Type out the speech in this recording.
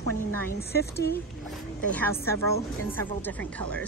$29.50. They have several in several different colors.